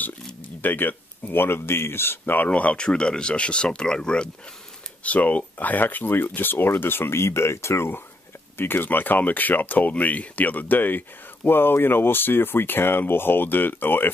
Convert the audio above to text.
They get one of these. Now, I don't know how true that is. That's just something I read. So I actually just ordered this from eBay, too, because my comic shop told me the other day, well, you know, we'll see if we can, we'll hold it, or if